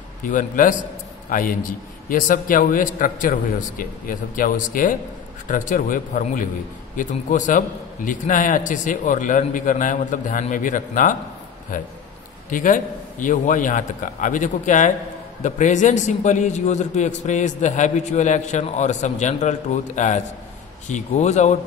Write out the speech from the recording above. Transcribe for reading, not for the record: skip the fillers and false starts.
V1 plus ING। ये सब क्या हुए? स्ट्रक्चर हुए उसके। ये सब क्या हुए? उसके स्ट्रक्चर हुए, फॉर्मूले हुए। ये तुमको सब लिखना है अच्छे से और लर्न भी करना है, मतलब ध्यान में भी रखना है, ठीक है। ये हुआ यहाँ तक का। अभी देखो क्या है, the present simple is used to express the habitual action or some general truth as he goes out।